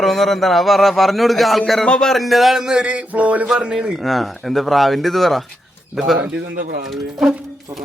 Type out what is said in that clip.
എന്താണ് പറഞ്ഞു കൊടുക്ക ആൾക്കാരെ. പറഞ്ഞതാണെന്ന് ഒരു ഫ്ലോയില് പറഞ്ഞാണ്. ആ, എന്താ പ്രാവിന്റെ ഇത് പറ. ഇതിപ്പോ ഇതെന്താ പ്രാവ്?